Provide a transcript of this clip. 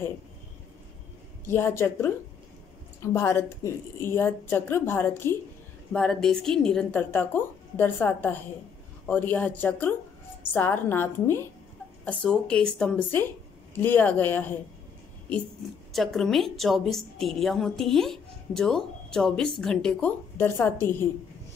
है। यह चक्र भारत देश की निरंतरता को दर्शाता है और यह चक्र सारनाथ में अशोक के स्तंभ से लिया गया है। इस चक्र में 24 तीलियां होती हैं जो 24 घंटे को दर्शाती हैं।